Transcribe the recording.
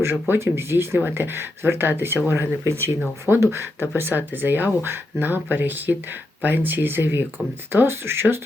Вже потім здійснювати, звертатися в органи пенсійного фонду та писати заяву на перехід пенсії за віком. То, що